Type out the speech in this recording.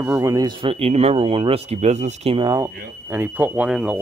Remember when Risky Business came out? Yep. And he put one in the